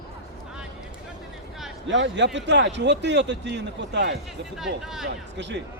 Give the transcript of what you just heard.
Я питаю, чого ти ото ті не хватаєш за футболку ззаді? Скажи.